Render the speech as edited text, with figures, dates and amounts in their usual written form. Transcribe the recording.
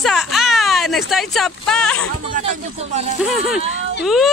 Sa A, nag-start sa pa.